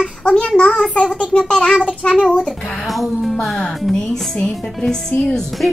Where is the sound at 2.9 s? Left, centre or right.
Centre.